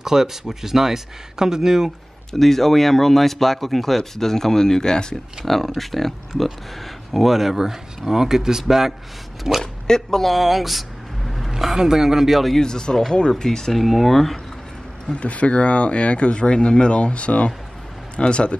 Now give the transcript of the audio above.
Clips, which is nice. Comes with these OEM real nice black looking clips. It doesn't come with a new gasket. I don't understand, but whatever. So I'll get this back to where it belongs. I don't think I'm gonna be able to use this little holder piece anymore. I have to figure out, yeah, it goes right in the middle, so I just have to